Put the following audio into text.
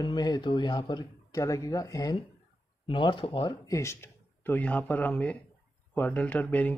में है तो यहाँ पर क्या लगेगा, एन नॉर्थ और ईस्ट। तो यहाँ पर हमें क्वाड्रेंटल बेरिंग।